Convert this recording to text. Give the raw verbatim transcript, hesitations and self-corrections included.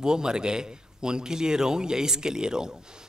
वो मर गए, उनके लिए रोऊं या इसके लिए रोऊं।